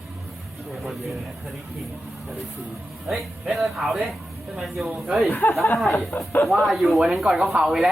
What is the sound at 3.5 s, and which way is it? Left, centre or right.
Speech, centre.